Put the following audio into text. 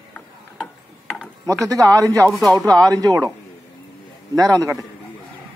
மொத்தத்துக்கு 6 inch outer to outer 6 inch ஓடும். நேரம் வந்து காட்டு.